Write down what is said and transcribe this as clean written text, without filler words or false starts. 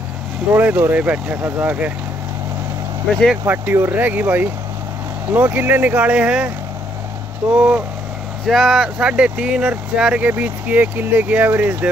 डोले धोरे बैठा था जाके। बस एक फाटी और रह गई भाई। 9 किल्ले निकाले हैं तो 3.5 और 4 के बीच की एक किल्ले की एवरेज दे।